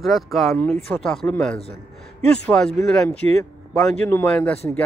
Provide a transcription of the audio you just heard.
Kvadrat qanuni 3 otaqlı mənzil. 100% bilirəm ki, bankın nümayəndəsini.